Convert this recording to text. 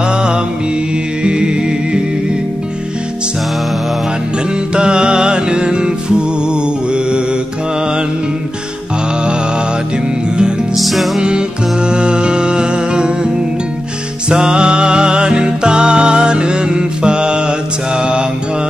Amin. Sanen tanen fuwekan adim ngen semken sanen tanen facangan.